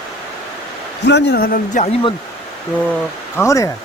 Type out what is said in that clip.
불안정하는지 아니면 가을에.